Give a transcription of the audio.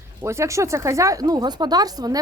Ось, якщо це ну, господарство не.